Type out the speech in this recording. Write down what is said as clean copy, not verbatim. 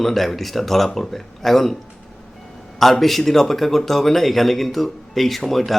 ডায়াবেটিসটা ধরা পড়বে। এখন আর বেশি দিন অপেক্ষা করতে হবে না। এখানে কিন্তু এই সময়টা।